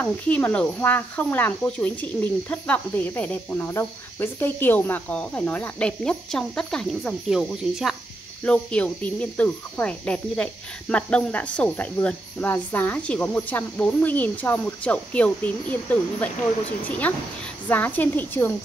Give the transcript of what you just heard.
Khi mà nở hoa không làm cô chú anh chị mình thất vọng về cái vẻ đẹp của nó đâu. Với cây kiều mà có phải nói là đẹp nhất trong tất cả những dòng kiều cô chú anh chị ạ. Lô kiều tím yên tử khỏe đẹp như vậy, mặt đông đã sổ tại vườn và giá chỉ có 140.000 cho một chậu kiều tím yên tử như vậy thôi cô chú anh chị nhé. Giá trên thị trường.